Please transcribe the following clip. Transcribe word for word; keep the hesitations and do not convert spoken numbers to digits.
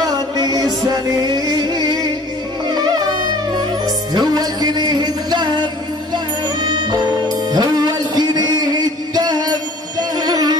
سليم. هو الجنيه الذهب، هو الجنيه الذهب.